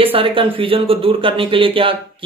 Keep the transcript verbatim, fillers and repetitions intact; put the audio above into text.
ये सारे कंफ्यूजन को दूर करने के लिए क्या।